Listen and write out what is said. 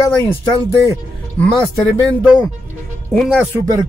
Cada instante más tremendo, una super.